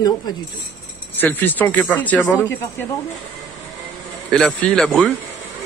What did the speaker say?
Non, pas du tout. C'est le fiston qui est parti à Bordeaux? Qui est parti à Bordeaux. Et la fille, la bru?